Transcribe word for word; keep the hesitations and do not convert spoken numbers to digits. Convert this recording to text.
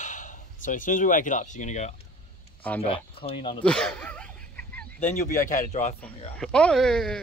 So as soon as we wake it up, she's gonna go under. Clean under the boat. Then you'll be okay to drive for me, right? Oh, yeah, yeah, yeah.